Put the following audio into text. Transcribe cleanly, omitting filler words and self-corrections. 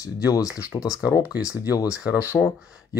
Делалось ли что-то с коробкой, если делалось хорошо,